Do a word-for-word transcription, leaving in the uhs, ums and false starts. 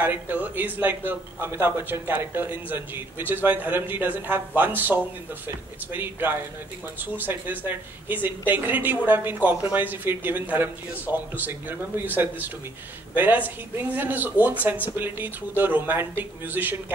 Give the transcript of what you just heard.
Character is like the Amitabh Bachchan character in Zanjeer, which is why Dharamji doesn't have one song in the film. It's very dry, and I think Mansoor said this, that his integrity would have been compromised if he had given Dharamji a song to sing. You remember you said this to me. Whereas he brings in his own sensibility through the romantic musician.